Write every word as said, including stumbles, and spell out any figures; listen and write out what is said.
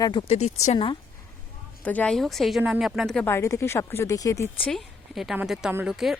ঢুকতে দিচ্ছে না। তো যাই হোক, সেই জন্য আমি আপনাদেরকে বাইরে থেকেই সব কিছু দেখিয়ে দিচ্ছি। এটা আমাদের তমলুকের।